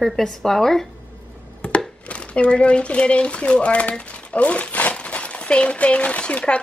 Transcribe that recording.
Purpose flour. Then we're going to get into our oats. Same thing, 2 cups.